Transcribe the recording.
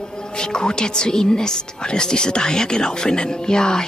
Wie gut er zu Ihnen ist. Alles diese dahergelaufenen. Ja.